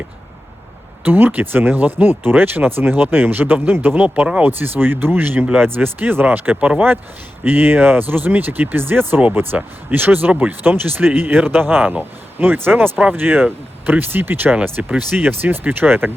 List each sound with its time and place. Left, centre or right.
1.0 s speech: right
4.4 s speech: right
7.4 s speech: right